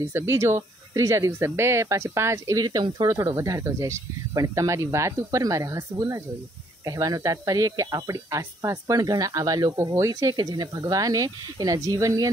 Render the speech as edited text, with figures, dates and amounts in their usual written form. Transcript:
દિવસે બીજો, ત્રીજા દિવસે બે, પાછી પાંચ, એવી રીતે હું થોડો થોડો વધારતો જઈશ. પણ તમારી વાત ઉપર મારે હસવું ન જોઈએ. કહેવાનો તાત્પર્ય કે આપણી આસપાસ પણ ઘણા આવા લોકો હોય છે કે જેને ભગવાને એના જીવનની